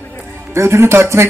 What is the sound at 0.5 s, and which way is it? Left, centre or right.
Speech, right.